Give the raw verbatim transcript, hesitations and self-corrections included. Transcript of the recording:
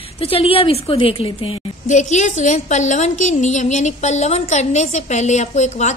तो चलिए अब इसको देख लेते हैं। देखिए स्टूडेंट्स, पल्लवन के नियम यानी पल्लवन करने से पहले आपको एक वाक्य।